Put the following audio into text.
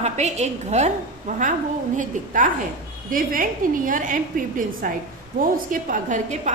पे एक घर, वहाँ वो उन्हें दिखता है। They went near and peeped inside. वो उसके घर के पास।